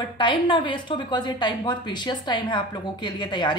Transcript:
Time ना waste हो, because ये टाइम बहुत प्रीशियस टाइम है आप लोगों के लिए तैयारी।